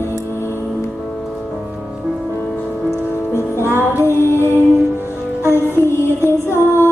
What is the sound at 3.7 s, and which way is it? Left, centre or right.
Music, left.